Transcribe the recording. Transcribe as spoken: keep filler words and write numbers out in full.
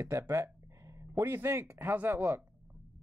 Get that back. What do you think? How's that look?